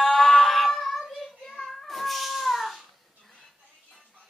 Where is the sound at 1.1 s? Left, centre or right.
Centre.